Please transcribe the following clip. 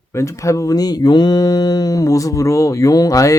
왼쪽 팔 부분이 용 모습으로 용 아예.